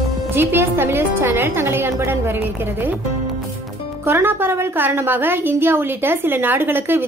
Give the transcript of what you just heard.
GPS Tamil news channel தங்களை அன்புடன் வரவேற்கிறது. கொரோனா பரவல் காரணமாக இந்தியா உள்ளிட்ட சில நாடுகளுக்கு.